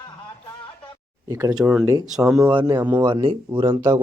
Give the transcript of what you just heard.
ఇక్కడ చూడండి, స్వామివారిని అమ్మవారిని ఊరంతా.